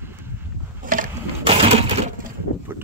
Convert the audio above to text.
Put